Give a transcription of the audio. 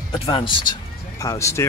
Advanced power steering.